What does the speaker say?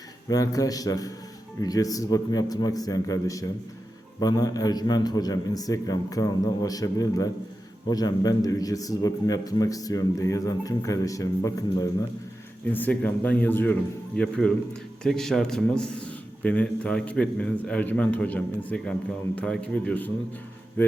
Ve arkadaşlar, ücretsiz bakım yaptırmak isteyen kardeşlerim bana Ercüment Hocam Instagram kanalından ulaşabilirler. Hocam ben de ücretsiz bakım yaptırmak istiyorum diye yazan tüm kardeşlerim bakımlarını Instagram'dan yazıyorum, yapıyorum. Tek şartımız beni takip etmeniz. Ercüment Hocam Instagram kanalını takip ediyorsunuz ve